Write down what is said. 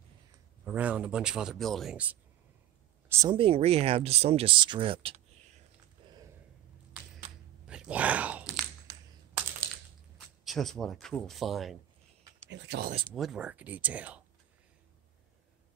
Around a bunch of other buildings. Some being rehabbed, some just stripped. But wow. Just what a cool find. And look at all this woodwork detail.